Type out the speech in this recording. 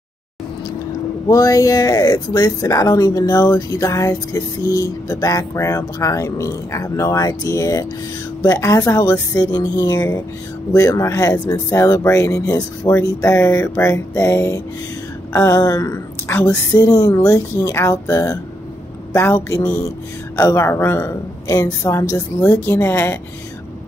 Warriors, listen, I don't even know if you guys could see the background behind me. I have no idea. But as I was sitting here with my husband celebrating his 43rd birthday, I was sitting looking out the balcony of our room. And so I'm just looking at